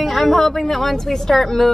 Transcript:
I'm hoping that once we start moving